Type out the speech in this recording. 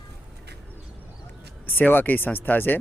સેવાકીય સંસ્થા છે.